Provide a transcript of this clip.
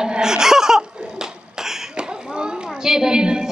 9番。